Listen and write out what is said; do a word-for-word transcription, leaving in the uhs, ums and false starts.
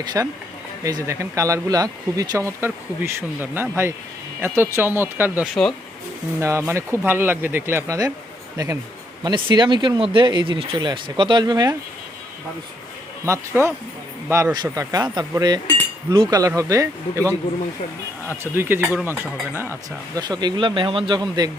Collection. এই যে দেখেন কালারগুলা খুবই চমৎকার, খুবই সুন্দর না ভাই? এত চমৎকার দর্শক, উম, আহ, মানে খুব ভালো লাগবে দেখলে আপনাদের। দেখেন মানে সিরামিকের মধ্যে এই জিনিস চলে আসছে। কত আসবে ভাইয়া? মাত্র বারোশো টাকা। তারপরে ব্লু কালার হবে এবং গরু মাংস। আচ্ছা, দুই কেজি গরুর মাংস হবে না। আচ্ছা দর্শক, এগুলা মেহমান যখন দেখবে।